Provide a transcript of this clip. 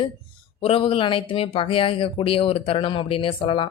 உறவுகள் அனைத்துமே பகையாகக்கூடிய ஒரு தருணம் அப்படின்னே சொல்லலாம்.